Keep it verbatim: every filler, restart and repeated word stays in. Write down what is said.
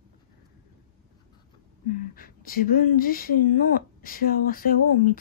うん、自分自身の幸せを見